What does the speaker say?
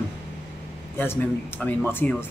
Yes, I mean, Martina was